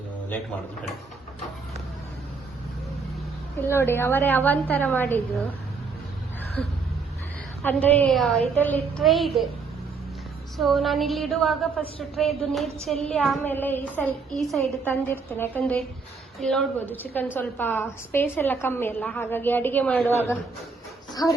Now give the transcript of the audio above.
Late ಮಾಡುದು ಬೇಡ. ಇಲ್ಲಿ ನೋಡಿ, ಅವರೇ ಅವಾಂತರ ಮಾಡಿದ್ರು. ಅಂದ್ರೆ ಇದರಲ್ಲಿ ಟ್ರೇ ಇದೆ. ಸೊ ನಾನು ಇಲ್ಲಿ ಇಡುವಾಗ ಫಸ್ಟ್ ಟ್ರೇದು ನೀರು ಚೆಲ್ಲಿ ಆಮೇಲೆ ಈ ಸೈಡ್ ತಂದಿರ್ತೇನೆ. ಯಾಕಂದ್ರೆ ಇಲ್ಲಿ ನೋಡ್ಬೋದು, ಚಿಕನ್ ಸ್ವಲ್ಪ ಸ್ಪೇಸ್ ಎಲ್ಲ ಕಮ್ಮಿ ಅಲ್ಲ, ಹಾಗಾಗಿ ಅಡಿಗೆ ಮಾಡುವಾಗ, ಸಾರಿ.